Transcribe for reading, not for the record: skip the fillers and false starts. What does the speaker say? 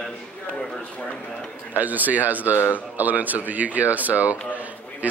As you can see, it has the elements of the Yu-Gi-Oh! So